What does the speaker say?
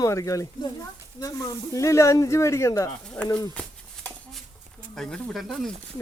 മാറിക്കാളി. ഇല്ല ഇല്ല, അഞ്ച് പേടിക്കണ്ട അതിനൊന്നും. ഇങ്ങോട്ട് വിടണ്ടെന്ന്.